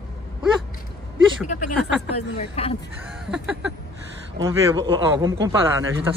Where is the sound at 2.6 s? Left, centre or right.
Left.